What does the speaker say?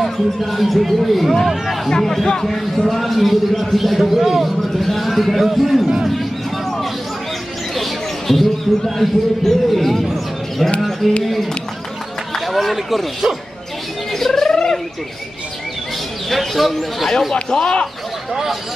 Puncak IJB. Ini ada cancelan untuk di kelas Puncak IJB nomor belakang 37. Untuk Puncak IJB yang ingin Kayak 28. 28. Ayo pojok.